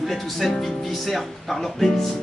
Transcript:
Voulaient tous être vite viscères par leur plébiscite.